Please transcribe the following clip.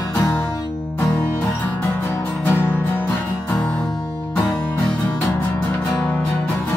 (no speech)